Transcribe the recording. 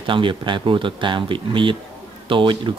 តាមវាប្រែប្រួលទៅតាមវិមាត្រតូចឬ។